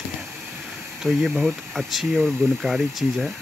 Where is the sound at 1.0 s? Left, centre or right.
Centre.